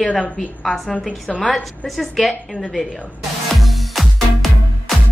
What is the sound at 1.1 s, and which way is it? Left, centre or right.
Speech, left.